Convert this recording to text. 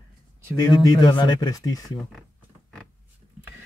Ci vediamo presto. Devi tornare prestissimo.